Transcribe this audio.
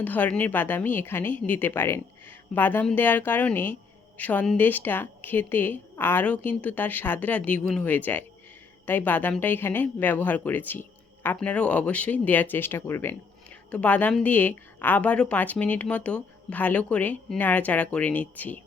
ধরনের বাদামই এখানে দিতে পারেন। বাদাম দেওয়ার কারণে সন্দেশটা খেতে আরও কিন্তু তার স্বাদটা দ্বিগুণ হয়ে যায়, তাই বাদামটা এখানে ব্যবহার করেছি। আপনারাও অবশ্যই দেওয়ার চেষ্টা করবেন। তো বাদাম দিয়ে আবারও 5 মিনিট মতো ভালো করে নাড়াচাড়া করে নিচ্ছি।